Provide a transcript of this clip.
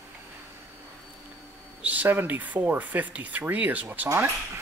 7453 is what's on it.